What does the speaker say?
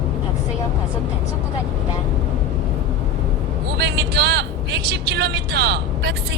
박스형 과속 단속 구간입니다. 500m 앞 110km. 박스.